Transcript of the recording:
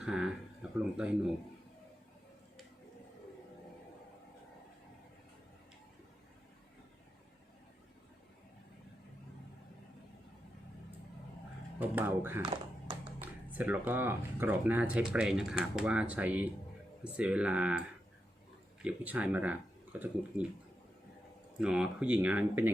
คะแล้วก็ลงใต้โหนก เบาๆค่ะ เสร็จแล้วก็กรอบหน้าใช้แปรงนะคะ เพราะว่าใช้ เสียเวลา เดี๋ยวผู้ชายมารับก็จะหงุดหงิด เนาะผู้หญิงอ่ะเป็นอย่าง